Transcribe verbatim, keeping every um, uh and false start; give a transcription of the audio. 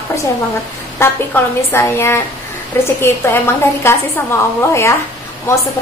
Percaya banget. Tapi kalau misalnya rezeki itu emang dari dikasih sama Allah ya, mau seperti